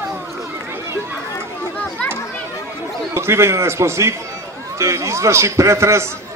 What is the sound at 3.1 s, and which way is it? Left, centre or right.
A man's voice, right.